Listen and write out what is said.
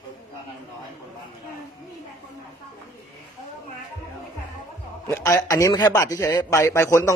อันนี้มันแค่บัตรเฉยๆใบค้นต้อง